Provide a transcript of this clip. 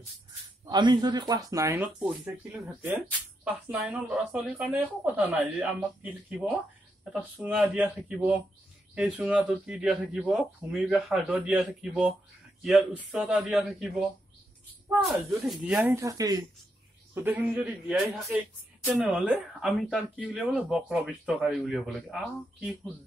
আমি যদি ক্লাছ 9ত পঢ়ি থাকিলোহেঁতেন, ক্লাছ 9ৰ ল'ৰা ছোৱালীৰ কাৰণে একো কথা নাই যে আমাক কি থাকিব, এটা চুঙা দিয়া থাকিব, সেই চুঙাটোত কি দিয়া থাকিব, ভূমি ব্যাসাৰ্ধ দিয়া থাকিব, ইয়াৰ উচ্চতা দিয়া থাকিব। বা যদি দিয়াই থাকে, গোটেইখিনি যদি দিয়াই থাকে, তেনেহ'লে আমি তাৰ কি উলিয়াব লাগে? বক্ৰ বিস্তকাৰী উলিয়াব লাগে। কি।